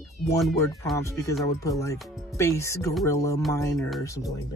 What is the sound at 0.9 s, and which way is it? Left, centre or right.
Speech, centre.